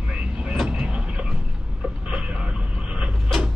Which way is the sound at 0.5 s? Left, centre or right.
Centre.